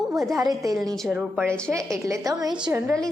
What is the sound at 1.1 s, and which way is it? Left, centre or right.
Speech, centre.